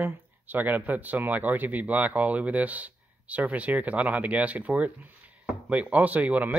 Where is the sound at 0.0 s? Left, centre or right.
Right.